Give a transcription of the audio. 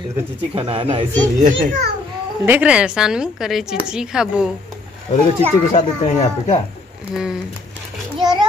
इसको चीची खाना है ना, इसीलिए। देख रहे हैं सानवी करे चीची खाबो। और इसको चीची घुसा देते हैं यहाँ पे क्या।